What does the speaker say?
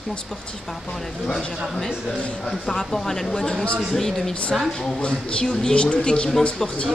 Sportif par rapport à la ville de Gérardmer, donc par rapport à la loi du 11 février 2005, qui oblige tout équipement sportif.